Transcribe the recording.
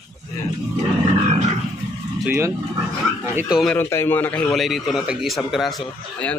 Ayan. So yun. Ito, meron tayong mga nakahiwalay dito na tag-isang piraso. Ayan.